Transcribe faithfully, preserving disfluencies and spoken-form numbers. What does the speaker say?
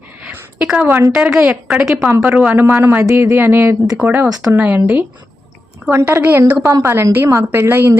ఇక ఒంటరిగా ఎక్కడికి పంపరు, అనుమానం అది ఇది అనేది కూడా వస్తున్నాయండి. ఒంటరిగా ఎందుకు పంపాలండి? మాకు పెళ్ళయింది.